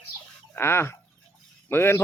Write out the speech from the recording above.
มื้ออื่น